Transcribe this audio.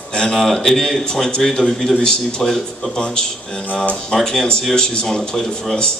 And 88.3 WBWC played it a bunch, and Mark Ann's here, she's the one that played it for us.